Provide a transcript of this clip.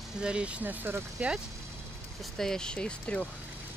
Заречная 45, состоящая из трех.